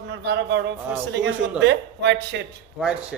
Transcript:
আপনার 12 12 four ceiling এর মধ্যে white shade. White shade.